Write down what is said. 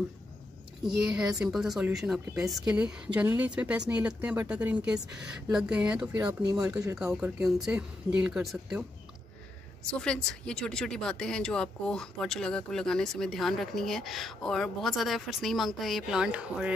ये है सिंपल सा सॉल्यूशन आपके पेस्ट के लिए। जनरली इसमें पेस्ट नहीं लगते हैं, बट अगर इन केस लग गए हैं तो फिर आप नीम ऑयल का छिड़काव करके उनसे डील कर सकते हो। सो फ्रेंड्स, ये छोटी छोटी बातें हैं जो आपको पोर्टुलाका को लगाने समय ध्यान रखनी है और बहुत ज़्यादा एफर्ट्स नहीं मांगता है ये प्लांट और।